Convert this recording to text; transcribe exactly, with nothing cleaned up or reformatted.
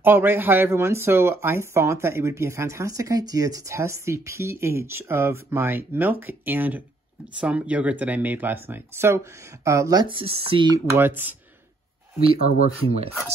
All right, hi everyone. So I thought that it would be a fantastic idea to test the pH of my milk and some yogurt that I made last night. So uh, let's see what we are working with.